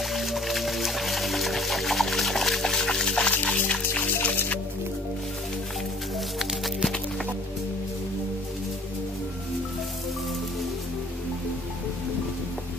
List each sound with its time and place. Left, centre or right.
0.0 s music: centre; by 4.6 s left
6.1 s music: centre